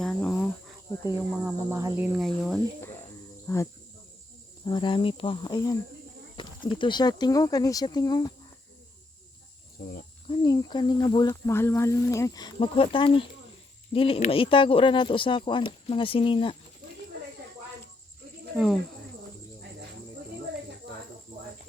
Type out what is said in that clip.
Ayan, oh. Ito yung mga mamahalin ngayon. At marami pa. Ayan. Dito siya ting oh, kani siya ting oh. Kaning nga bulak mahal-mahal na ni. Magkuha ta ni. Dili itago ra nato sa kuan mga sinina. Oh.